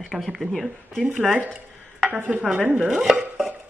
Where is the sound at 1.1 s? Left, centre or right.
Right.